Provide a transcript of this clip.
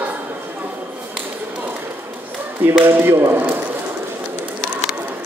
И Воробьева.